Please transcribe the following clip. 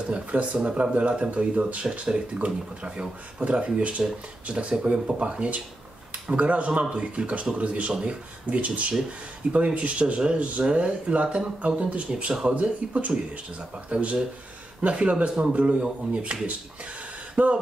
Jak Fresso naprawdę latem to i do 3-4 tygodni potrafił jeszcze, że tak sobie powiem, popachnieć. W garażu mam tu ich kilka sztuk rozwieszonych, 2 czy 3 i powiem Ci szczerze, że latem autentycznie przechodzę i poczuję jeszcze zapach. Także na chwilę obecną brylują u mnie przywieszki. No,